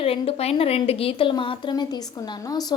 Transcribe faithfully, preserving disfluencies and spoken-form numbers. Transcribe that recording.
రెండు పైన రెండు గీతలు మాత్రమే తీసుకున్నాను. సో.